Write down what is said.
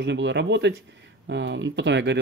Было работать. Ну, потом я говорил,